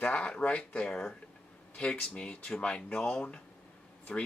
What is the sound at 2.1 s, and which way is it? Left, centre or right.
Speech, left.